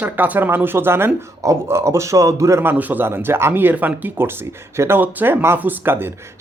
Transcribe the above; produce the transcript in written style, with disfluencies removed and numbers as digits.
কাছের মানুষও জানেন, অবশ্য দূরের মানুষও জানেন যে আমি ইরফান কি করছি। সেটা হচ্ছে মাহফুজ কাদের।